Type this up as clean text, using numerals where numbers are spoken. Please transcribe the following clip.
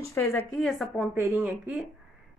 Gente fez aqui, essa ponteirinha aqui.